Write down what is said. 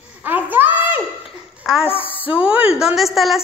Azul. Azul. ¿Dónde está el azul?